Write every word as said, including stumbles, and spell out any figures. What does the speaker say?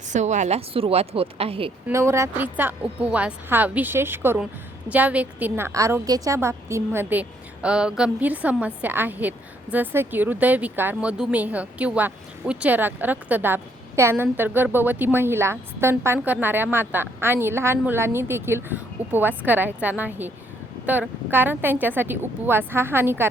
उत्सवाला सुरुवात होत आहे. नवरात्रीचा उपवास हा विशेष करून ज्या व्यक्तींना आरोग्याच्या बाबतीमध्ये गंभीर समस्या आहेत, जसं की हृदयविकार, मधुमेह किंवा उच्च रक्तदाब, त्यानंतर गर्भवती महिला, स्तनपान करणाऱ्या माता आणि लहान मुलांनी देखील उपवास करायचा नाही, तर कारण त्यांच्यासाठी उपवास हा हानिकारक.